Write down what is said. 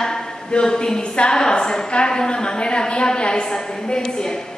De optimizar o acercar de una manera viable a esa tendencia.